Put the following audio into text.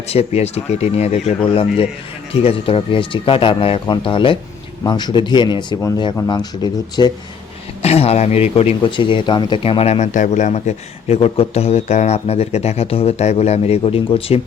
পেঁয়াজটি কেটে নিয়ে দেখে বললাম যে ঠিক আছে, তোরা পেঁয়াজটি কাট, আমরা এখন তাহলে মাংসটি ধুয়ে নিয়েছি। বন্ধু এখন মাংসটি ধুচ্ছে আর আমি রেকর্ডিং করছি, যেহেতু আমি তো ক্যামেরাম্যান, তাই বলে আমাকে রেকর্ড করতে হবে, কারণ আপনাদেরকে দেখাতে হবে, তাই বলে আমি রেকর্ডিং করছি।